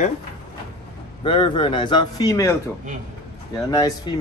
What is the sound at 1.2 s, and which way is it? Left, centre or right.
A man's voice, centre.